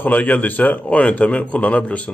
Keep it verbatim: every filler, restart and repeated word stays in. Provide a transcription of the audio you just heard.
Kolay geldiyse o yöntemi kullanabilirsiniz.